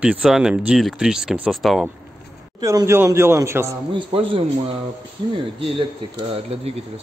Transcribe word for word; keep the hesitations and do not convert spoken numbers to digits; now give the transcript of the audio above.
Специальным диэлектрическим составом. Первым делом делаем сейчас. Мы используем химию диэлектрик для двигателя.